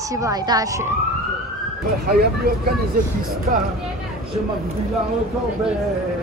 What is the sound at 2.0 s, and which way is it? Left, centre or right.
Speech, right.